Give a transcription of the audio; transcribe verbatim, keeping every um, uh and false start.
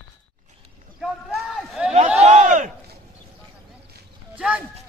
Yes, sir. Change.